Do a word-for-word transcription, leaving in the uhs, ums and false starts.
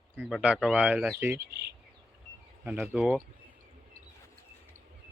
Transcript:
બટાકા વાયેલા છે. અને જુઓ.